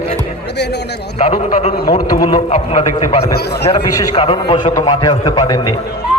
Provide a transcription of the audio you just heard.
দারুণ দারুণ মুহূর্তগুলো আপনারা দেখতে পারবেন, যারা বিশেষ কারণবশত মাঠে আসতে পারেননি।